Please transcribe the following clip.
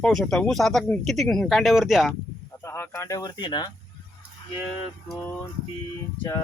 पाहू शकता ऊस आता किती कांड्यावरती हा? आता हा कांड्यावरती ना 1, 2, 3, 4.